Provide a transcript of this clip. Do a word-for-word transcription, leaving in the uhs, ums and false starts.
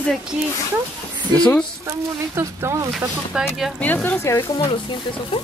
De aquí, ¿no? ¿Esos? Están bonitos, vamos a buscar tu talla. Míratelos y a ver cómo los sientes, ¿ok?